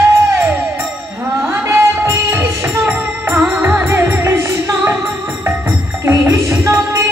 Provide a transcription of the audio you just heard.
Hare Krishna Hare Krishna Krishna.